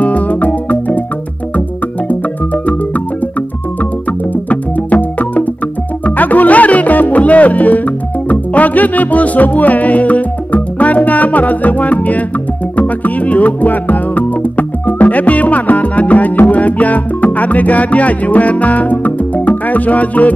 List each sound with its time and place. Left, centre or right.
0.0 s music: left
4.5 s music: left